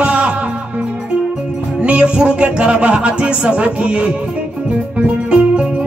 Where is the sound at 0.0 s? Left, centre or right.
Centre.